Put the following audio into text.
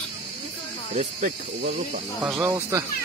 Респект, уважуха. Пожалуйста.